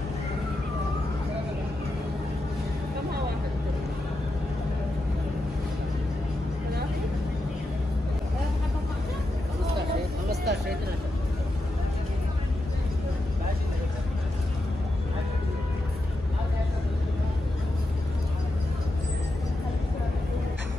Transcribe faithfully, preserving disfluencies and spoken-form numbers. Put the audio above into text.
خمستاشر.